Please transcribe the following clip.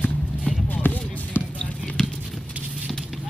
Ayan na po.